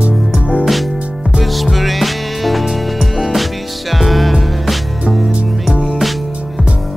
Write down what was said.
Whispering beside me.